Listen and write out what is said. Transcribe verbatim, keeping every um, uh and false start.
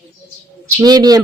မြေပြင်။